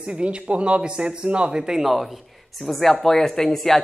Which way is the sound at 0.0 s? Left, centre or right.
Right.